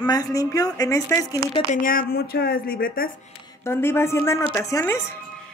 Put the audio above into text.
Más limpio. En esta esquinita tenía muchas libretas donde iba haciendo anotaciones.